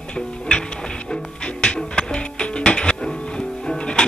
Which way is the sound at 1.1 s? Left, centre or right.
Centre.